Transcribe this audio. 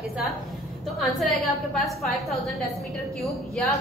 के साथ। तो आंसर आएगा आपके पास 5000 डेसीमीटर क्यूब, या।